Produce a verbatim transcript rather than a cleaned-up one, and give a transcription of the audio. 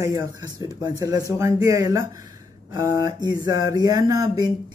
Saya khas di depan. Salah seorang dia ialah uh, Izariana binti.